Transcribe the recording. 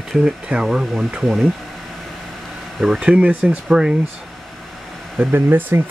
Tuniq Tower 120. There were two missing springs. They've been missing